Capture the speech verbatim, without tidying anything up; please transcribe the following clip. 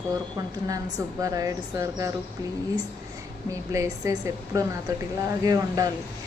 కోరుకుంటున్నాను సుబ్బారాయుడు సార్ గారు. Please me blesses ఎప్పుడు నాతోటి ఇలాగే ఉండాలి.